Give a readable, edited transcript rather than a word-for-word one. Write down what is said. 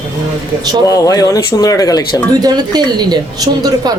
Wow ভাই, অনেক সুন্দর একটা কালেকশন। দুই ধরনের তেল নিলেন, সুন্দর।